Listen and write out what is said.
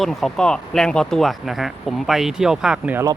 ต้นเขาก็แรงพอตัวนะฮะผมไปเที่ยวภาคเหนือรอบ